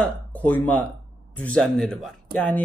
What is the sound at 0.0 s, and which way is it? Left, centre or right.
Speech, centre.